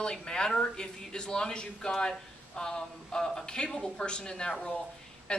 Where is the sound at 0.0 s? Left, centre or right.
Centre.